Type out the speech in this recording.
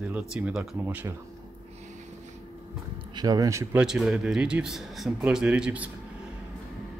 De lățime, dacă nu mă înșel. Și avem și plăcile de rigips. Sunt plăci de rigips.